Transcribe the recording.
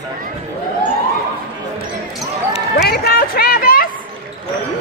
Way to go, Travis!